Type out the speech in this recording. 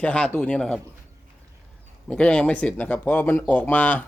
ค่5ตู้นี้นะครับ มันก็ยังไม่เสร็จนะครับ เพราะมันออกมา